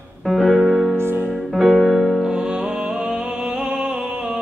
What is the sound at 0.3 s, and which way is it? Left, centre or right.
Music, centre.